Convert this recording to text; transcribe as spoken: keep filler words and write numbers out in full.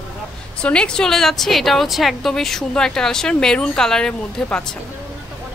So next চলে যাচ্ছে, এটা হচ্ছে একদমই সুন্দর একটা কালেকশন, মেরুন কালারের মধ্যে পাচ্ছেন।